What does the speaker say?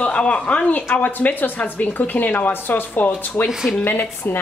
So our tomatoes has been cooking in our sauce for 20 minutes now.